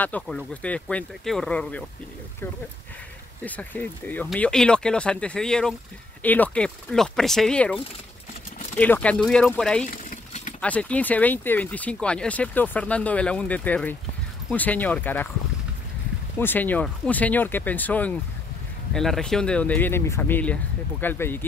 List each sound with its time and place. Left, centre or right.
0.0 s speech: centre
3.4 s speech: centre
10.0 s keys jangling: left
10.6 s speech: centre
16.3 s speech: centre